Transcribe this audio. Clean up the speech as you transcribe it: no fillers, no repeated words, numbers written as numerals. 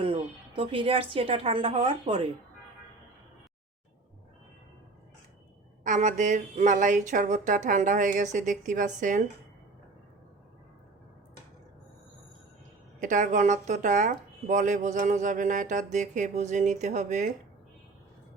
তো ফিরে আসছি এটা ঠান্ডা হওয়ার পরে। আমাদের মালাই শরবতটা ঠান্ডা হয়ে গেছে, দেখতে পাচ্ছেন। এটার ঘনত্বটা বলে বোঝানো যাবে না, এটা দেখে বুঝে নিতে হবে।